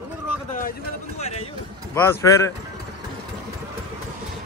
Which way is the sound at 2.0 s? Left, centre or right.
Centre.